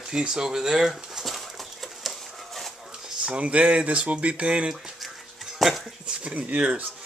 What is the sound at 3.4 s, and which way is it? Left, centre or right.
Speech, right.